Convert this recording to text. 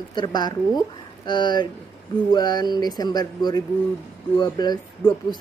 Terbaru bulan Desember 2021.